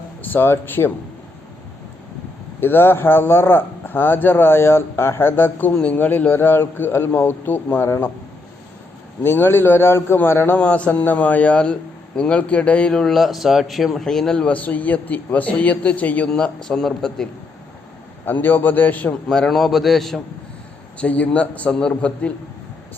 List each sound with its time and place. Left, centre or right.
0.2 s speech: left
2.6 s speech: left
9.2 s speech: left
10.6 s a man's voice: centre
18.3 s speech: left
19.4 s a man's voice: centre
21.0 s a man's voice: centre